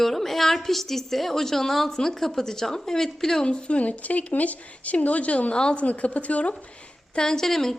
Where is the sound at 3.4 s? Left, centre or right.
Left.